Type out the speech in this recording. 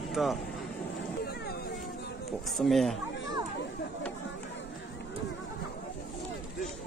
Ta. Voksa me.